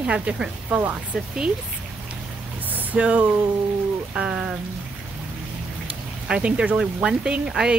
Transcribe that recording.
Have different philosophies. So I think there's only one thing I